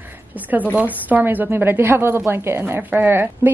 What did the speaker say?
Just because little Stormy's with me, but I do have a little blanket in there for her. But